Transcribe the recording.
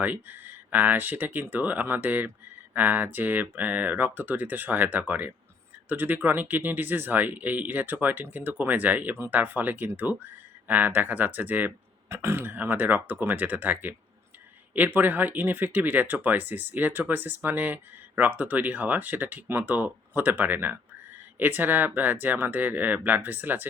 হয়, সেটা কিন্তু আমাদের যে রক্ত তৈরিতে সহায়তা করে। তো যদি chronic kidney disease হয়, এই ইরিথ্রোপয়েটিন কিন্তু কমে যায় এবং তার ফলে কিন্তু দেখা যাচ্ছে যে আমাদের রক্ত কমে যেতে থাকে। এরপরে হয় ইনএফেক্টিভ ইরেথ্রোপয়েসিস। ইরেথ্রোপয়েসিস মানে রক্ত তৈরি হওয়া, সেটা ঠিকমতো হতে পারে না। এছাড়া যে আমাদের ব্লাড ভেসেল আছে।